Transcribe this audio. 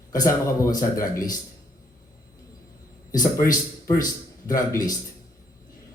Kasama ka ba sa drug list? Yung sa first drug list.